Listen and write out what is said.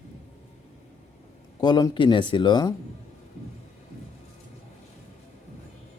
কলম কিনেছিল।